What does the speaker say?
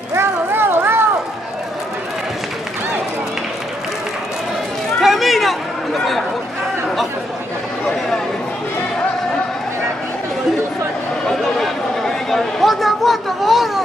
Véalo, véalo, véalo. ¡Termina! ¡Ponte puesto, cojones!